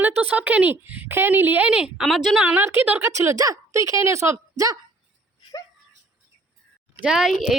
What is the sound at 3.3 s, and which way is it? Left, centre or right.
Speech, right.